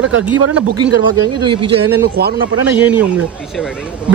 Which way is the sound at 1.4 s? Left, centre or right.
Centre.